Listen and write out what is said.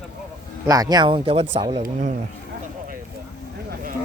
หลากยาวตั้งแต่วันเสาร์แล้ว